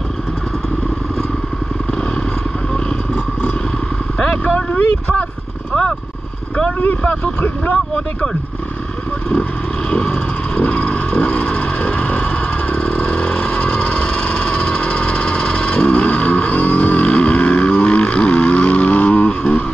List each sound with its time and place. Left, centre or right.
4.2 s vehicle: left
9.8 s vehicle: centre